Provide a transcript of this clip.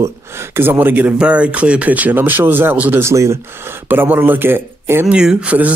Because I want to get a very clear picture. And I'm going to show examples of this later. But I want to look at MU for this.